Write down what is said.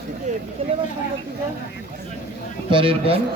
পরের বল।